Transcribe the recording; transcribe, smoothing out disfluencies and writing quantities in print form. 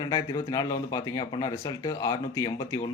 2024 வந்து பார்த்தீங்க அப்படின்னா ரிசல்ட்டு 681.